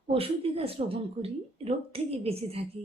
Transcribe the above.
ওষুধি গাছ রোপণ করি, রোগ থেকে বেঁচে থাকি।